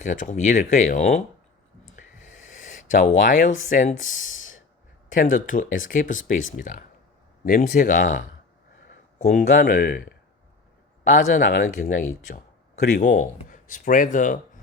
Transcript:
그러니까 조금 이해될 거예요. 자, while scents tend to escape space입니다. 냄새가 공간을 빠져나가는 경향이 있죠. 그리고 spread.